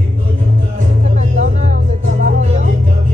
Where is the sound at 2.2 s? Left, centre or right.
Right.